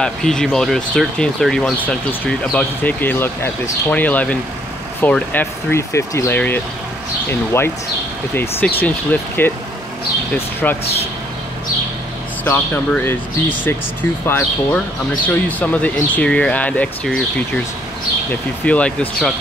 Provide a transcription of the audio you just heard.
At PG Motors, 1331 Central Street, about to take a look at this 2011 Ford F-350 Lariat in white with a 6-inch lift kit. This truck's stock number is B6254. I'm going to show you some of the interior and exterior features. If you feel like this truck